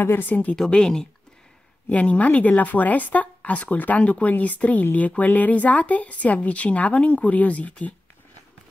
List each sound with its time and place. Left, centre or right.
0.2 s speech: left
0.6 s speech: centre
1.9 s speech: left